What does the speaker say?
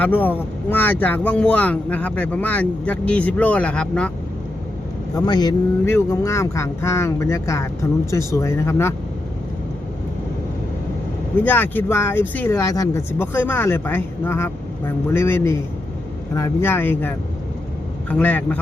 ครับออกมาจากวังม่วงนะครับได้ประมาณยัก20 โลแหละครับเนาะ ก็มาเห็นวิวงามๆข้างทางบรรยากาศถนนสวยๆนะครับเนาะ วิญญาคิดว่า FC หลายๆท่านก็สิบ่เคยมาเลยไปเนาะครับแบ่งบริเวณนี้ ขนาดวิญญาเองก็ ครั้งแรกนะครับ